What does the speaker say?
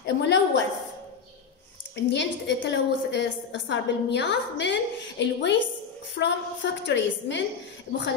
ملوث. منين التلوث صار بالمياه؟ من ال waste from factories، من.